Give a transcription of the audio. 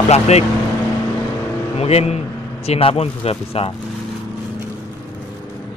Plastik mungkin Cina pun juga bisa.